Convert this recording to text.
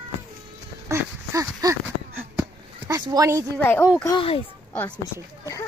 That's one easy way. Oh, guys. Oh, that's mushy.